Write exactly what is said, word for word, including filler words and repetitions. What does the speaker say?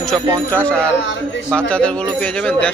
তিনশো পঞ্চাশ। আর বাচ্চাদেরগুলো পেয়ে যাবেন।